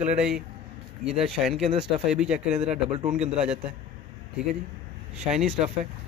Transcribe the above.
Colour है ये। इधर शाइन के अंदर स्टफ़ है, ये भी चेक करें ज़रा, डबल टोन के अंदर आ जाता है, ठीक है जी, शाइनी स्टफ़ है।